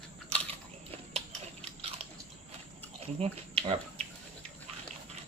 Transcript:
ครับ